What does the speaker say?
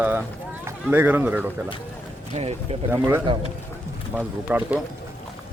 लय गरम झालं डोक्याला, त्यामुळं माझ काढतो.